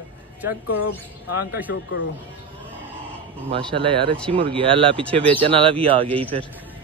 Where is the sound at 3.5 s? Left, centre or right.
Centre.